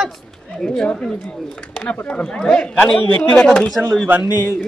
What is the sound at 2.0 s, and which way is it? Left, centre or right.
Speech, left.